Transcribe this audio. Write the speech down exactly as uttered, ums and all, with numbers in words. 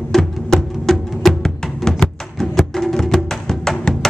(no speech)